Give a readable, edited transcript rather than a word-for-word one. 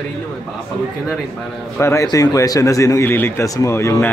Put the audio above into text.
Sarili mo, baka pagod ka na rin para Para ito yung question na sinong ililigtas mo, yung